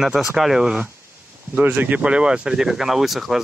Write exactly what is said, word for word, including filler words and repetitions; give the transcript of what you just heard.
Натаскали уже. Дождики поливают, смотрите, как она высохла.